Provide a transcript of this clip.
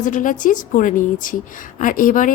Mozzarella cheese ভরে নিয়েছি। আর এবারে